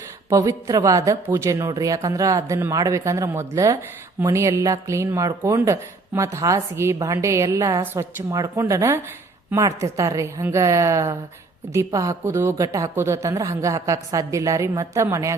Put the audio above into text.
ಪವಿತ್ರವಾದ ಪೂಜೆ ನೋಡ್ರಿ. ಯಾಕಂದ್ರೆ ಅದನ್ನು ಮಾಡ್ಬೇಕಂದ್ರೆ ಮೊದ್ಲು ಮನೆಯೆಲ್ಲ ಕ್ಲೀನ್ ಮಾಡ್ಕೊಂಡು ಮತ್ತು ಹಾಸಿಗೆ ಬಾಂಡೆ ಎಲ್ಲ ಸ್ವಚ್ಛ ಮಾಡ್ಕೊಂಡನ ಮಾಡ್ತಿರ್ತಾರೆ ರೀ. ಹಂಗೆ ದೀಪ ಹಾಕೋದು, ಗಟ್ಟ ಹಾಕೋದು ಅಂತಂದ್ರೆ ಹಂಗೆ ಹಾಕಕ್ಕೆ ಸಾಧ್ಯ ಇಲ್ಲ ರೀ. ಮತ್ತು ಮನ್ಯಾಗ.